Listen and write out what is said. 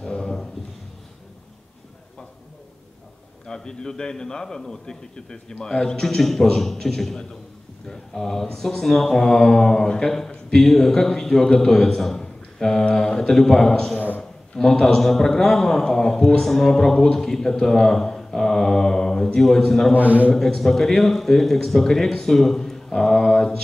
А від людей не треба, ну, тих, які ти знімаєш? Чуть-чуть позже, чуть-чуть. Собственно, как видео готовится? Это любая ваша монтажная программа. По самообработке это делаете нормальную экспокоррекцию.